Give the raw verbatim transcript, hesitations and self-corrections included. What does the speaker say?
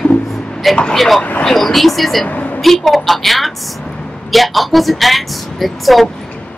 And, you know, you know, nieces and people, uh, aunts, yeah, uncles and aunts. And so.